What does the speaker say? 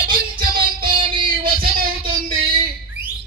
ప్రపంచమంతా నీ వశమవుతుంది.